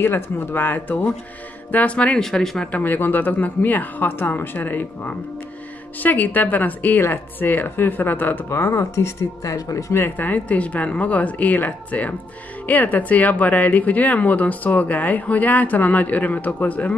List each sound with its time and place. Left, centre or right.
0.0 s speech: left
2.1 s speech: centre
2.7 s speech: left
8.5 s speech: left
9.9 s speech: left